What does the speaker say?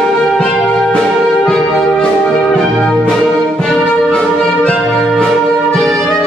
(no speech)